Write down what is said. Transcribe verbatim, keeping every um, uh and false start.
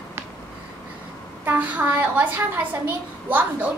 但係我喺餐牌上面揾唔到。